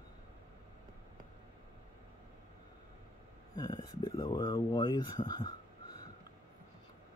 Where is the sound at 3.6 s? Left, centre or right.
Centre.